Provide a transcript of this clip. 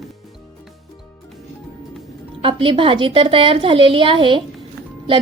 आपली भाजी तर तयार झालेली आहे.